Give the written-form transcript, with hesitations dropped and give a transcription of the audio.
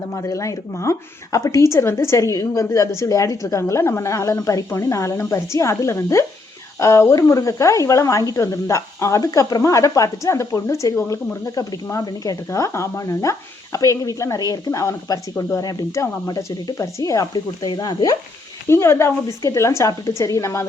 மாதிரியெல்லாம் இருக்குமா. அப்போ டீச்சர் வந்து சரி இவங்க வந்து அதை வச்சு விளையாடிட்டு இருக்காங்களா, நம்ம நாலெண்ணம் பறிப்போன்னு நாலெண்ணம் பறித்து அதில் வந்து ஒரு முருங்கைக்காய் இவளை வாங்கிட்டு வந்திருந்தா. அதுக்கப்புறமா அதை பார்த்துட்டு அந்த பொண்ணு சரி உங்களுக்கு முருங்கைக்காய் பிடிக்குமா அப்படின்னு கேட்டிருக்கா. ஆமாண்ணா. அப்போ எங்கள் வீட்டில் நிறைய இருக்குது, நான் உனக்கு பறித்து கொண்டு வரேன் அப்படின்ட்டு அவங்க அம்மாட்ட சொல்லிட்டு பறித்து அப்படி கொடுத்தது தான் அது. இங்கே வந்து அவங்க பிஸ்கெட் எல்லாம் சாப்பிட்டுட்டு சரி நம்ம அந்த